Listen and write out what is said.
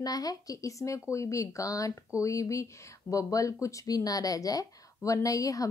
है कि इसमें कोई भी गांठ, कोई भी बबल कुछ भी ना रह जाए, वरना ये।